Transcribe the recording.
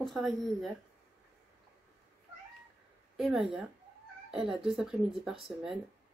Contrariée hier. Et Maya, elle a 2 après-midi par semaine.